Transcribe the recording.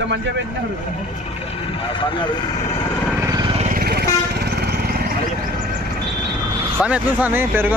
మంచిగా పెట్టినారు. స్వామి ఎట్లా స్వామి పెరుగు?